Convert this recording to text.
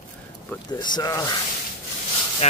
But this